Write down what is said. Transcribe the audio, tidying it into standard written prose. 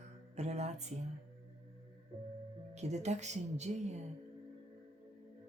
Relacjach. Kiedy tak się dzieje,